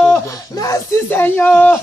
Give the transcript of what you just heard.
Merci Seigneur.